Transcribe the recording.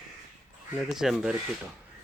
പിന്നെ ഇത് ചെമ്പരത്തി കേട്ടോ.